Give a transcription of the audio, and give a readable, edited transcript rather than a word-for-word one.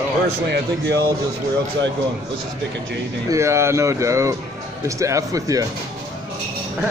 Personally, I think they all just were outside going, let's just pick a J name. Yeah, no doubt. Just to F with you.